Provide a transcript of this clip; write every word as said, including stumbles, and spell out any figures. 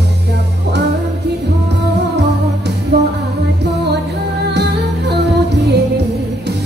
กับความคิดฮอดบ่อาจมอดหาเขาที่นี่